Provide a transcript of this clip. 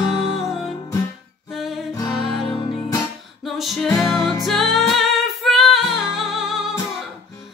That I don't need no shelter from.